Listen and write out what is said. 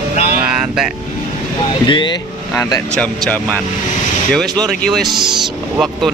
Ngantek nggih, ngantek jam-jaman. Ya wis, Lur, iki wis waktu.